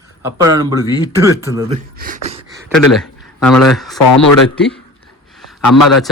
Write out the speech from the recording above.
അപ്പോഴാണ് നമ്മൾ വീട്ടിലെത്തുന്നത്. കണ്ടില്ലേ, നമ്മള് ഫോം ഇവിടെ എത്തി. അമ്മ അതാ.